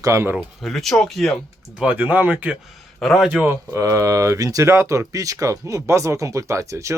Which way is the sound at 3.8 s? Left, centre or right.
Right.